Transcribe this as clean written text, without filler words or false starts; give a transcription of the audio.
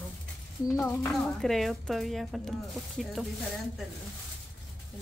No, no creo, todavía falta un poquito. Es diferente el.